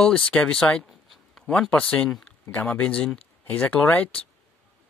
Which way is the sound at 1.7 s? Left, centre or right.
Centre.